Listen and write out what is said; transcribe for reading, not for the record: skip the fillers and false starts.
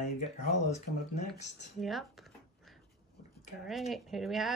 You've got your holos coming up next. Yep. All right, who do we have?